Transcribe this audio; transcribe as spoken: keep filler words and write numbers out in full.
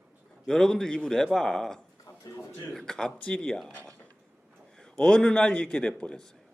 여러분들 입으로 해봐. 갑질. 갑질이야. 어느 날 이렇게 돼버렸어요.